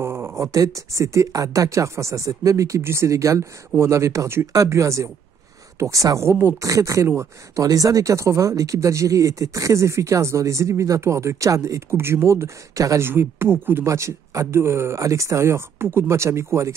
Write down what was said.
en tête, c'était à Dakar face à cette même équipe du Sénégal où on avait perdu 1 but à 0. Donc ça remonte très très loin. Dans les années 80, l'équipe d'Algérie était très efficace dans les éliminatoires de CAN et de Coupe du Monde, car elle jouait beaucoup de matchs à l'extérieur, beaucoup de matchs amicaux.